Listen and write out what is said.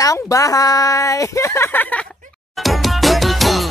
Taong bahay!